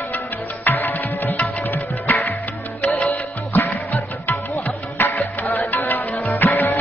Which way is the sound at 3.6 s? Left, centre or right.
Left.